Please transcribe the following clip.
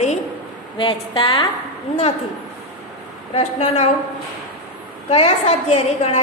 વહેંચતા નથી. પ્રશ્ન 9, કયા સાપ ઝેરી ગણાય?